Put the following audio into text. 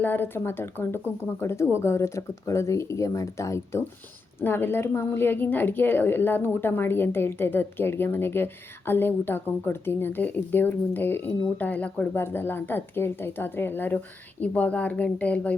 ಎಲ್ಲರ ಹತ್ರ ಮಾತಾಡಿಕೊಂಡು ಕುಂಕುಮ ಕೊಡೋದು, ಹೋಗಿ ಅವ್ರ ಹತ್ರ ಕುತ್ಕೊಳ್ಳೋದು, ಹೀಗೆ ಮಾಡ್ತಾಯಿತ್ತು. ನಾವೆಲ್ಲರೂ ಮಾಮೂಲಿಯಾಗಿ ಇನ್ನು ಅಡುಗೆ ಎಲ್ಲರನ್ನೂ ಊಟ ಮಾಡಿ ಅಂತ ಹೇಳ್ತಾಯಿದ್ದೋ. ಅದಕ್ಕೆ ಅಡುಗೆ ಮನೆಗೆ ಅಲ್ಲೇ ಊಟ ಹಾಕೊಂಡು ಕೊಡ್ತೀನಿ ಅಂದರೆ ದೇವ್ರ ಮುಂದೆ ಇನ್ನು ಊಟ ಎಲ್ಲ ಕೊಡಬಾರ್ದಲ್ಲ ಅಂತ ಅದಕ್ಕೆ ಹೇಳ್ತಾಯಿತ್ತು. ಆದರೆ ಎಲ್ಲರೂ ಇವಾಗ 6 ಗಂಟೆ ಅಲ್ವಾ.